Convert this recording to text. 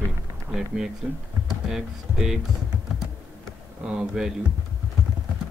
Wait, let me explain. X takes value.